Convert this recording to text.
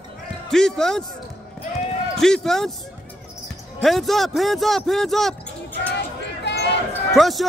Defense. Defense. Hands up, hands up, hands up. Pressure.